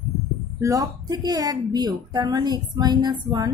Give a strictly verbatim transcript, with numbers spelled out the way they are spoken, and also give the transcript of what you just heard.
লব থেকে এক বিয়োগ, তার মানে x minus one.